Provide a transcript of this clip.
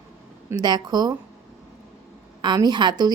দেখো, আমি হাতুড়ি।